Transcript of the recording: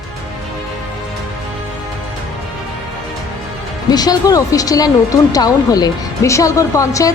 Bishalgarh office tiller নতুন town হলে বিশালগড় পঞ্চায়েত।